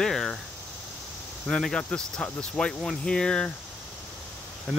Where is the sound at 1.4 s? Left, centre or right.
Centre.